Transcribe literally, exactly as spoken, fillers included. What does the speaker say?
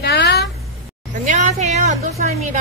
안녕하세요, 안도사입니다.